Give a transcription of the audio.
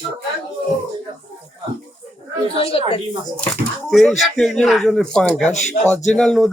23 KG ওজনের পাঙ্গাস, original নদী।